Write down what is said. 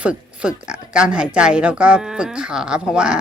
ฝึกการหายใจแล้วก็ฝึกขาเพราะว่า